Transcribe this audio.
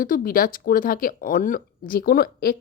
যেহেতু বিরাজ করে থাকে অন্য যে কোনো এক।